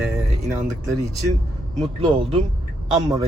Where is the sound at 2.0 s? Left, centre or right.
Centre.